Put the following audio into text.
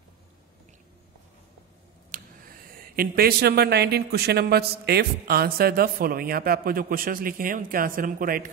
In page number 19 question number F, answer the following. यहाँ पे आपको जो क्वेश्चंस लिखे हैं उनके आंसर हमको राइट।